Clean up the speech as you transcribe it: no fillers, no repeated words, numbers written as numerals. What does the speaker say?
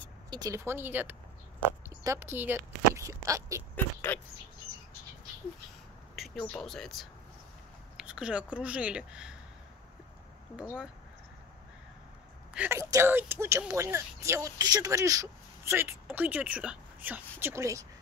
И телефон едят, и тапки едят, и все. Чуть не упал заяц. Скажи, окружили. Была. Ай, очень больно. Делать, ты что творишь? Заяц, ну-ка иди отсюда. Все, иди гуляй.